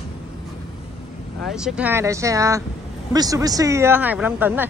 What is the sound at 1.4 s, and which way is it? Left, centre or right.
Speech, centre.